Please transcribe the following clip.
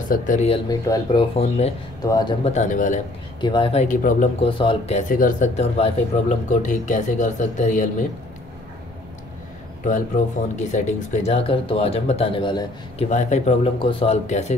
सकते हैं Realme 12 Pro phone में। तो आज हम बताने वाले हैं कि वाईफाई की प्रॉब्लम को सॉल्व कैसे कर सकते हैं और वाईफाई प्रॉब्लम को ठीक कैसे कर सकते हैं Realme 12 Pro phone की सेटिंग्स पे जाकर। तो आज हम बताने वाले हैं कि वाईफाई प्रॉब्लम को सॉल्व कैसे।